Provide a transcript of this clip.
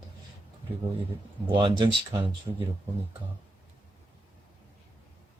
그리고 이 무한증식하는 줄기를 보니까.